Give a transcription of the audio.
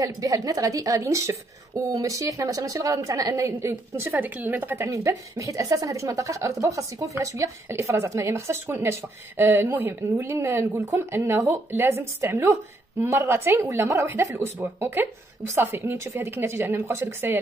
بها البنات غادي ينشف، وماشي حنا ماشي الغرض نتاعنا ان تنشف هذيك المنطقة تاع المهبل، حيت أساسا هذيك المنطقة رطبه وخاص يكون فيها شوية الافرازات، ما خصهاش تكون ناشفة. المهم نولي نقول لكم انه لازم تستعملوه مرتين ولا مرة واحدة في الأسبوع، OK. وصافي منين تشوفي هذيك النتيجة ان ما بقاوش هذوك السيلان.